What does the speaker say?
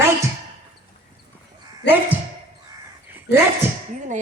Right, left, left.